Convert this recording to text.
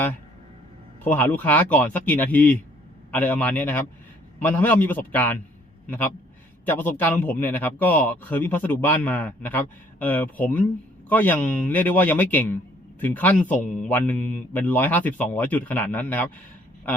โทรหาลูกค้าก่อนสักกี่นาที อะไรประมาณนี้นะครับ มันทำให้เรามีประสบการณ์นะครับ จากประสบการณ์ของผมเนี่ยนะครับ ก็เคยวิ่งพัสดุบ้านมานะครับ ผมก็ยังเรียกได้ว่ายังไม่เก่งถึงขั้นส่งวันหนึ่งเป็น150-200จุดขนาดนั้นนะครับ